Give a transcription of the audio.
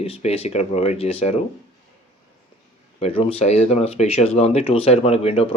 Space ఇక్కడ provide చేశారు. Bedroom size అయితే మనకు స్పేషియస్గా ఉంది. టూ సైడ్ మనకు విండో.